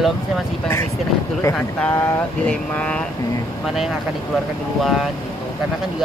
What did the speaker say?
Belum, saya masih pengen istirahat dulu, nata, dilema mana yang akan dikeluarkan duluan gitu. Karena kan juga.